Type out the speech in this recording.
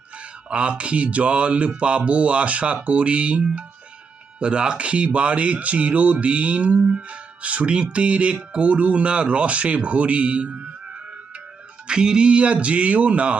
আখি জল পাবো আশা করি, রাখিবারে চিরদিন স্মৃতিরে করুণা রসে ভরি। ফিরিয়া যেও না।